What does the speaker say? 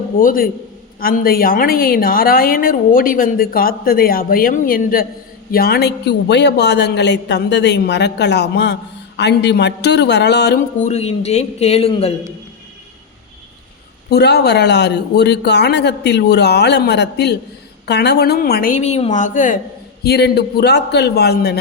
போது அந்த யானையை நாராயணர் ஓடி வந்து காத்ததை, அபயம் என்ற யானைக்கு உபயபாதங்களை தந்ததை மறக்கலாமா? அன்றி மற்றொரு வரலாறும் கூறுகின்றேன், கேளுங்கள். புறா வரலாறு. ஒரு கானகத்தில் ஒரு ஆலமரத்தில் கணவனும் மனைவியுமாக இரண்டு புறாக்கள் வாழ்ந்தன.